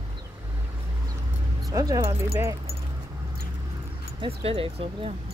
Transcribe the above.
Told y'all I'll be back. That's FedEx over there.